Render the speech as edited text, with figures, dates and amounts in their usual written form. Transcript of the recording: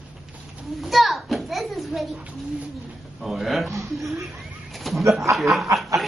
No, this is really easy. Oh, yeah? Okay.